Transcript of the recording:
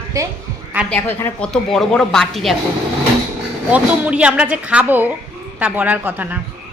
আর দেখো এখানে কত বড় বড় বাটি, দেখো কত মুড়ি আমরা যে খাবো তা বলার কথা না।